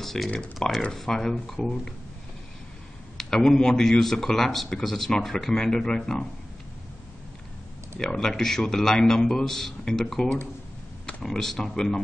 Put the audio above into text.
Say Pyrefile code. I wouldn't want to use the collapse because it's not recommended right now. Yeah, I would like to show the line numbers in the code. And we'll start with number.